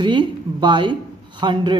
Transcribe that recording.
3/100।